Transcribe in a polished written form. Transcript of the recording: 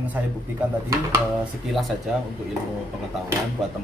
Saya buktikan tadi sekilas saja untuk ilmu pengetahuan buat teman.